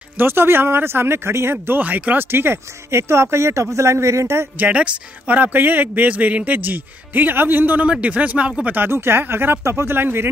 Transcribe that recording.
दोस्तों अभी हमारे सामने खड़ी हैं दो हाई क्रॉस, ठीक है। एक तो आपका ये top of the line variant है ZX और आपका ये एक बेस वेरिएंट है G, ठीक है। अब इन दोनों में डिफरेंस मैं आपको बता दूं क्या है। अगर आप top of the line variant